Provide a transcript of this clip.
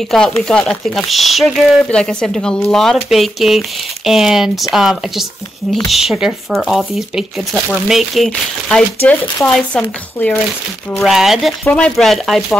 We got a thing of sugar. Like I said, I'm doing a lot of baking, and I just need sugar for all these baked goods that we're making. I did buy some clearance bread. For my bread, I bought